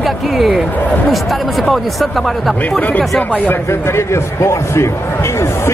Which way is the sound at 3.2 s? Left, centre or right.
Left.